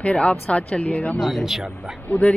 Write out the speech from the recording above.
फिर आप साथ चलिएगा हमारे। इंशाअल्लाह। उधर।